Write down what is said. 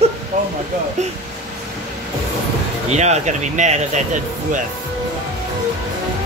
Oh my god. You know I was gonna be mad if that did whiff.